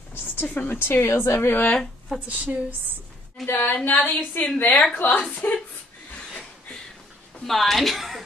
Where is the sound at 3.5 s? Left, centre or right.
Left.